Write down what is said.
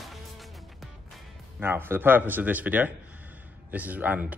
Now, for the purpose of this video, this is, and